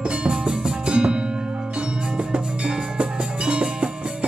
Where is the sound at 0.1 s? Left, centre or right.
Right.